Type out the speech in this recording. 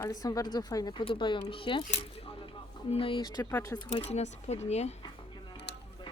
Ale są bardzo fajne, podobają mi się. No i jeszcze patrzę, słuchajcie, na spodnie.